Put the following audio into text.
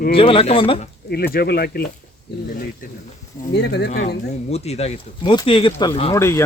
ಜೇಬಲ್ ಹಾಕ ಬಂದ. ಇಲ್ಲ, ಜೇಬಲ್ ಹಾಕಿಲ್ಲ. ಮೂತಿ ಇದಾಗಿತ್ತು. ಮೂತಿ ಈಗಿತ್ತಲ್ಲ ನೋಡಿ.